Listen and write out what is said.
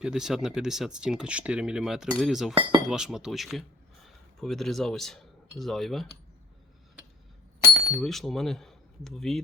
50 на 50, стінка 4 мм. Вирізав два шматочки, повідрізав ось зайве. І вийшло у мене дві.